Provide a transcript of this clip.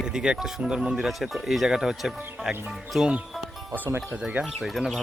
এদিকে একটা সুন্দর মন্দির আছে। তো এই জায়গাটা হচ্ছে একদম অসম একটা জায়গা। তো এই জন্য।